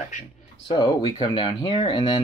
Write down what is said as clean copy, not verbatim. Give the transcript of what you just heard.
So we come down here and then